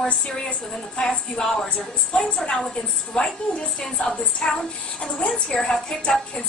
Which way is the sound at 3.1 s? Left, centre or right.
Centre.